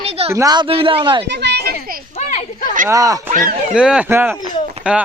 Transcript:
না, তুমি দাও নাই। হ্যাঁ।